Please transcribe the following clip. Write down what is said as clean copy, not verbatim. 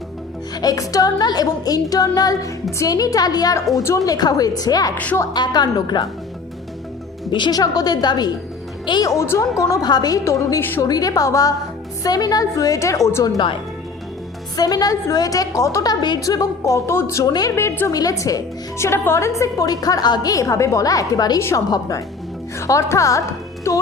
External এবং internal জেনিটালিয়ার ওজন লেখা হয়েছে 151 গ্রাম। বিশেষজ্ঞদের দাবি, এই ওজন কোনোভাবেই তরুণীর শরীরে পাওয়া সেমিনাল ফ্লুইডের ওজন নয়। সেমিনাল ফ্লুইডে কতটা বীর্য এবং কত জনের বীর্য মিলেছে সেটা ফরেন্সিক পরীক্ষার আগে এভাবে বলা একেবারেই সম্ভব নয়। অর্থাৎ।